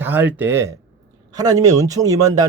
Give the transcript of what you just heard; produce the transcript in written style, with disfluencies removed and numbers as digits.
다할 때 하나님의 은총이 임한다는.